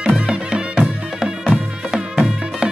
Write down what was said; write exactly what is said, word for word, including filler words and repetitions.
(no speech)